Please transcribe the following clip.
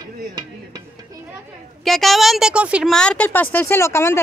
Que acaban de confirmar que el pastel se lo acaban de